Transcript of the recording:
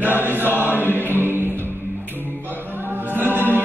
Love is all you need. There's nothing.